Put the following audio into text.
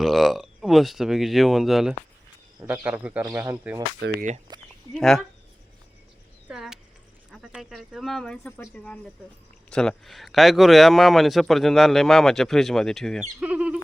मस्तपैकी जेवण झालं. डकार फिकार मी हाणतोय मस्तपैकी. हा. चला, आता काय करायचं? मामाने सफरचंद आणलं तर. चला, काय करूया, मामाने सफरचंद आणलंय, मामाच्या फ्रीजमध्ये ठेवूया.